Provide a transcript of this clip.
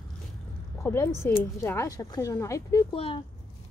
Le problème, c'est j'arrache, après j'en aurai plus, quoi.